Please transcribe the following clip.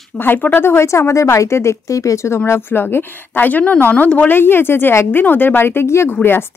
ভাইফোঁটা তো হয়েছে আমাদের বাড়িতে, দেখতেই পেয়েছো তোমরা ভ্লগে। তাই জন্য ননদ বলে গিয়েছে যে একদিন ওদের বাড়িতে গিয়ে ঘুরে আসতে।